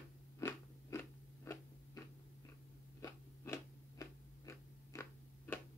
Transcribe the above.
(no speech)